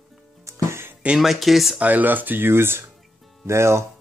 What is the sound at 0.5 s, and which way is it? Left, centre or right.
Music, right.